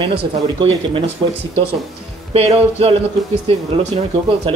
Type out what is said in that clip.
Menos se fabricó y el que menos fue exitoso. Pero estoy hablando, creo que este reloj, si no me equivoco, salió